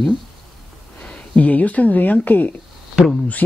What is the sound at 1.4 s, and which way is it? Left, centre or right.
Speech, left.